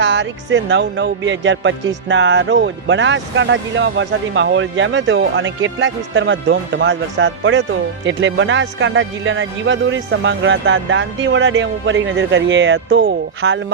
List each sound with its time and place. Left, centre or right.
0.0 s a man's voice: right